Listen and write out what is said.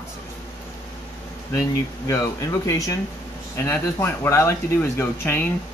Then you go Invocation, and at this point, what I like to do is go chain,